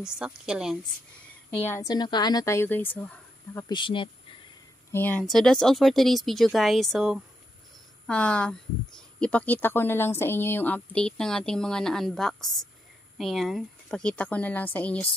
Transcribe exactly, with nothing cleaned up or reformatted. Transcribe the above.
Succulents. Ayan. So, nakaano tayo guys. So, naka-fishnet. Ayan. So, that's all for today's video guys. So, uh, ipakita ko na lang sa inyo yung update ng ating mga na-unbox. Ayan. Ipakita ko na lang sa inyo.